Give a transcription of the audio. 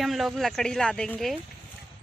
हम लोग लकड़ी ला देंगे।